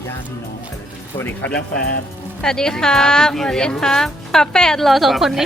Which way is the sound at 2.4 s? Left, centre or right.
Centre.